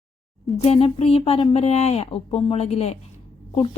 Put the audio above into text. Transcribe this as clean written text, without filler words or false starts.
ജനപ്രിയ പരമ്പരയായ ഉപ്പും മുളകിലെ.